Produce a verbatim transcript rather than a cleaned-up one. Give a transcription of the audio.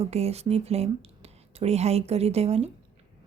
ગેસની ફ્લેમ થોડી હાઈ કરી દેવાની.